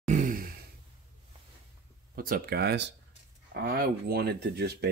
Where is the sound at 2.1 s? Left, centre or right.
Right.